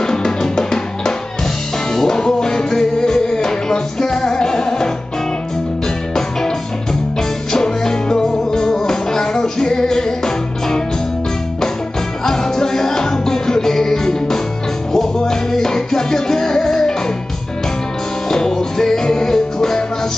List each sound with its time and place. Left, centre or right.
0.0 s music: centre
7.5 s music: centre
12.3 s music: centre
18.3 s music: centre